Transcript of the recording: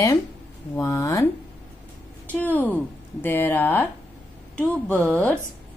1, 2. There are two birds.